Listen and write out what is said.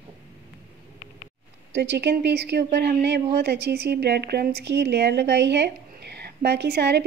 तो chicken piece के ऊपर हमने बहुत अच्छी सी ब्रेड क्रम्स की लेयर लगाई है। बाकी सारे।